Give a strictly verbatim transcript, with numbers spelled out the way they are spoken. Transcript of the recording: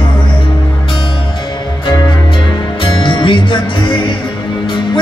Meet the day.